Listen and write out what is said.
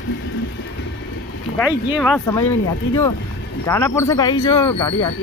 Guys ये बात समझ में नहीं आती, जो दानापुर से गाइस जो गाड़ी आती।